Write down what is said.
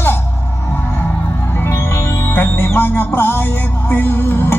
കണ്ണിമാങ്ങ പ്രായത്തിൽ.